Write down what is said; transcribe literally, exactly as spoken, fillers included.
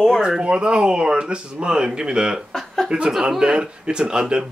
It's for the Horde. This is mine. Give me that. It's an undead. It's an undead.